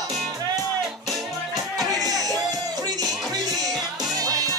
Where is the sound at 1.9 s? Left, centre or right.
Right.